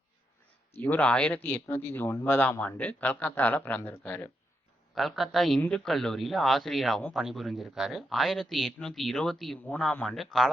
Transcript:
இவர் 1809ஆம் ஆண்டு கல்கத்தாவில் பிறந்திருக்காரு. கல்கத்தா இந்து கல்லூரியில் ஆசிரியராகவும் பணிபுரிஞ்சிருக்காரு. 1823ஆம் ஆண்டு.